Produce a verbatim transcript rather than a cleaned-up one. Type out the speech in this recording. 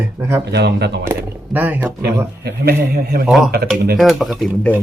นะครับ อาจารย์ลองดันออกมาได้ไหม ได้ครับ ให้มัน เราก็ ให้ไม่ให้ให้ให้มัน อ๋อ ให้มันปกติเหมือนเดิม ให้มันปกติเหมือนเดิม